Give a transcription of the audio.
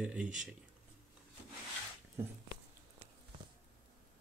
أي شيء.